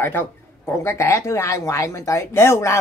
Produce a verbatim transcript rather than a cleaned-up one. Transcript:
Thôi. Còn cái kẻ thứ hai ngoài Minh Tuệ đều là.